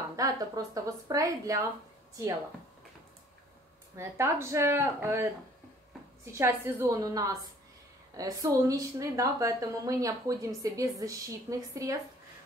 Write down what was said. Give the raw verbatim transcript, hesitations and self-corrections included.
Да, это просто вот спрей для тела. Также сейчас сезон у нас солнечный, да, поэтому мы не обходимся без защитных средств.